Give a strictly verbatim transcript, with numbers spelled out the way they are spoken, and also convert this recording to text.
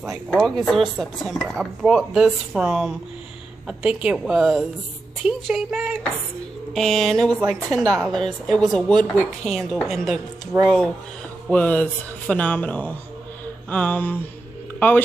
Like August or September. I bought this from, I think it was T J Maxx, and it was like ten dollars. It was a woodwick candle, and the throw was phenomenal. Um, always.